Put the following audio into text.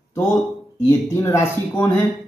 तो ये तीन राशि कौन है?